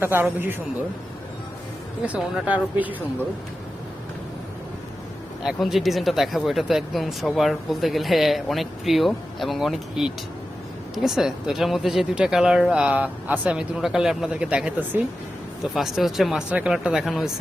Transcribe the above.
তো আরো বেশি সুন্দর, ঠিক আছে, ওড়নাটা আরো বেশি সুন্দর। এখন যে ডিজাইনটা দেখাবো এটা তো একদম সবার বলতে গেলে অনেক প্রিয় এবং অনেক হিট, ঠিক আছে। তো এটার মধ্যে যে দুইটা কালার আছে আমি দুটো কালার আপনাদেরকে দেখাইতেছি। তো ফার্স্টে হচ্ছে মাস্টার কালারটা দেখানো হয়েছে।